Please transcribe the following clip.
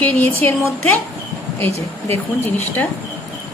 নিয়েছি এর মধ্যে। এই যে দেখুন জিনিসটা।